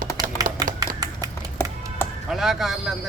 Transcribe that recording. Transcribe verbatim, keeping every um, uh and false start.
కళాకారులందరూ.